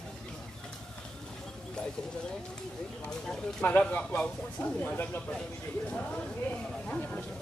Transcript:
Mandap kok, wau. Mandap napa?